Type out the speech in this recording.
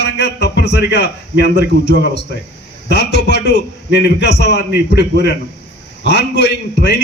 తప్పనిసరిగా మీ అందరికీ ఉద్యోగాలు వస్తాయి. దాంతోపాటు నేను వికాస వారిని ఇప్పుడే కోరాను, ఆన్గోయింగ్ ట్రైనింగ్.